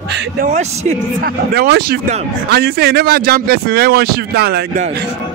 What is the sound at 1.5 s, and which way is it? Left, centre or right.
A man's voice, right.